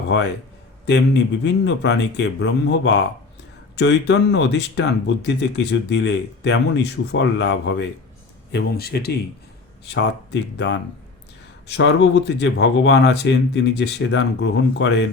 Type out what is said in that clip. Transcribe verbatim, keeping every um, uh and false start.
হয়, তেমনি বিভিন্ন প্রাণীকে ব্রহ্ম বা চৈতন্য অধিষ্ঠান বুদ্ধিতে কিছু দিলে তেমনই সুফল লাভ হবে এবং সেটি সাত্ত্বিক দান। সর্বভূতে যে ভগবান আছেন, তিনি যে সে দান গ্রহণ করেন।